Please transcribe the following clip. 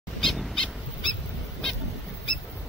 (no speech)